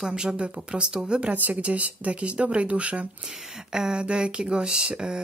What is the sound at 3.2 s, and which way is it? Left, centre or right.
Speech, centre.